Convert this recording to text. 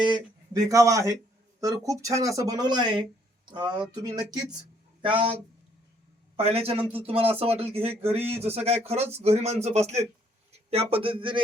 देखावा आहे. तर खूप छान असं बनवलं आहे. तुम्ही नक्कीच त्या पाहिल्याच्या नंतर तुम्हाला असं वाटेल की हे घरी जसं काय खरंच घरी माणसं बसलेत या पद्धतीने.